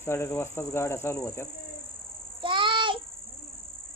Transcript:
8:30 वाजताच गाड्या चालू होत्यात. काय?